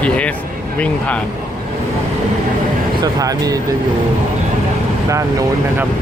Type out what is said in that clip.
BTS วิ่งผ่าน สถานีจะอยู่ ด้านนู้นนะครับ